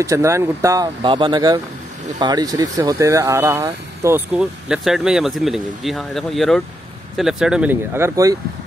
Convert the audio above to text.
चंद्रायन गुट्टा बाबा नगर पहाड़ी शरीफ से होते हुए आ रहा है तो उसको लेफ्ट साइड में ये मस्जिद मिलेंगे। जी हाँ, देखो ये रोड से लेफ्ट साइड में मिलेंगे। अगर कोई